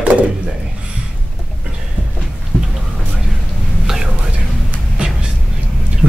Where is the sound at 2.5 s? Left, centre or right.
Left.